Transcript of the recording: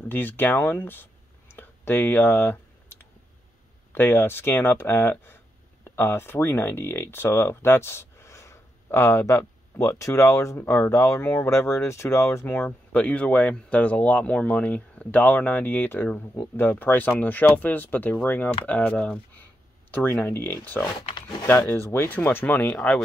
These gallons, they scan up at $3.98. So that's about, what, $2 or a dollar more, whatever it is, $2 more. But either way, that is a lot more money. $1.98 the price on the shelf is, but they ring up at $3.98. So that is way too much money.